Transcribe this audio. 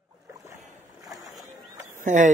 Ei.